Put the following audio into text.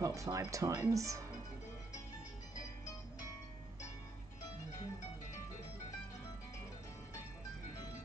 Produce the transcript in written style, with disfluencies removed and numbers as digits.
About 5 times.